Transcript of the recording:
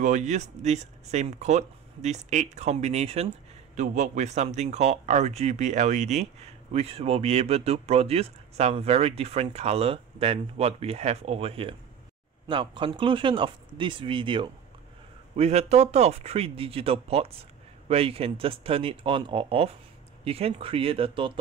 We will use this same code, this 8 combination, to work with something called RGBLED, which will be able to produce some very different color than what we have over here. Now, conclusion of this video. With a total of 3 digital ports, where you can just turn it on or off, you can create a total